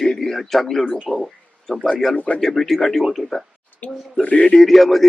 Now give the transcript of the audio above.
Area, चांगले लोक, या लोकांच्या भेटीगाठी होत होता. तर रेड एरियामध्ये.